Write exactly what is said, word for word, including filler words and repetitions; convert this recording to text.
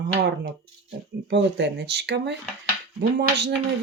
Гарно полотенечками бумажними.